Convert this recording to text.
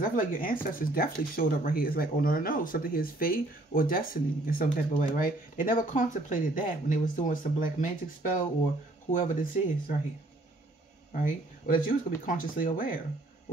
I feel like your ancestors definitely showed up right here. It's like, oh, no, no, no. Something here is fate or destiny in some type of way, right? They never contemplated that when they was doing some black magic spell or whoever this is right here, right? Or that you was going to be consciously aware.